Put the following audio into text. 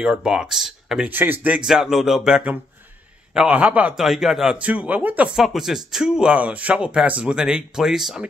Yard box. I mean, he chased Diggs out and Odell Beckham. Now, how about he got two? What the fuck was this? Two shovel passes within 8 plays? I mean,